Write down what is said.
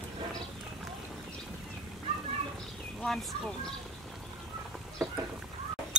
One spoon.